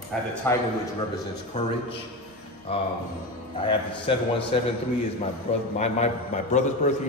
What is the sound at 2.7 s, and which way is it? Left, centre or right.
A man's voice, centre.